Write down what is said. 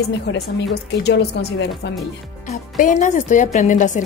Mis mejores amigos que yo los considero familia. Apenas estoy aprendiendo a hacer.